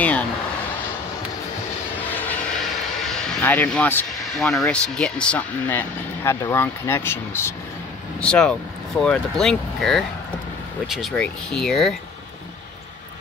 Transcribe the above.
I didn't want to risk getting something that had the wrong connections. So, for the blinker, which is right here,